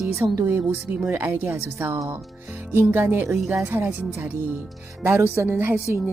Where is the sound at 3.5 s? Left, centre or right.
Right.